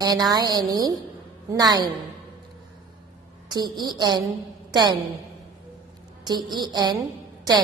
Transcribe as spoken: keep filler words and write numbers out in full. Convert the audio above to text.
N I N E nine. T E N ten. T E N ten.